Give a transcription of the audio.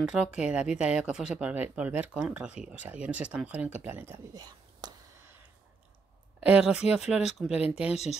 Roque, David daría lo que fuese por volver con Rocío. O sea, yo no sé esta mujer en qué planeta vive. Rocío Flores cumple 20 años sin